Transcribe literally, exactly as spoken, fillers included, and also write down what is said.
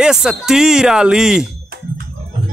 Essa tira ali.